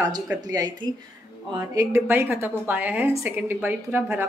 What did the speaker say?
काजू कतली आई थी और एक डिब्बा ही ख़त्म हो पाया है, सेकंड डिब्बा ही पूरा भरा।